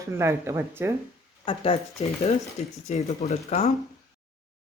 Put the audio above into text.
ലായിട്ട് വച്ച് അറ്റാച്ച് ചെയ്ത് സ്റ്റിച്ച് ചെയ്ത് കൊടുക്കാം.